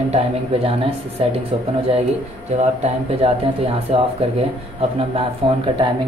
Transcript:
Timing पे जाना है, सेटिंग्स ओपन हो जाएगी। जब आप टाइम पे जाते हैं तो यहाँ से ऑफ़ करके अपना फ़ोन का टाइमिंग।